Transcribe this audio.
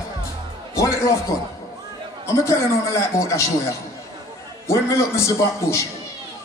Hold it rough cut. I'm telling you what I like about that show here. When me look, me see back bush.